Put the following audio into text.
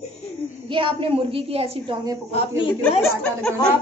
ये आपने मुर्गी की ऐसी टांगे पकड़ के उनके ऊपर आटा लगाना है।